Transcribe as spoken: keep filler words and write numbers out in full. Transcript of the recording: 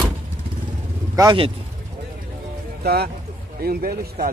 O carro, gente, tá em um belo estado.